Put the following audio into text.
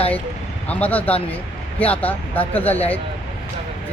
आहेत अंबादास दानवे हे आता दाखल झाले आहेत.